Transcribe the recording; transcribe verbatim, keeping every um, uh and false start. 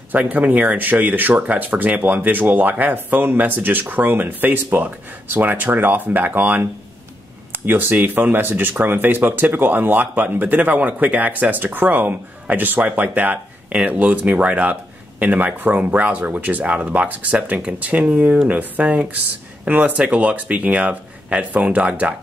So I can come in here and show you the shortcuts. For example, on Visual Lock, I have phone messages, Chrome, and Facebook. So when I turn it off and back on, you'll see phone messages, Chrome, and Facebook, typical unlock button. But then if I want a quick access to Chrome, I just swipe like that and it loads me right up into my Chrome browser, which is out of the box. Accept and continue, no thanks. And let's take a look, speaking of, at phone dog dot